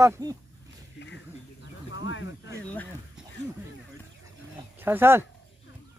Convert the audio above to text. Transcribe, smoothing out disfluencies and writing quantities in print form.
Sal, sal.